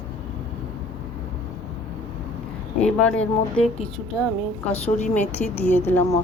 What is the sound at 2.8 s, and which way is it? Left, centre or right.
Speech, centre.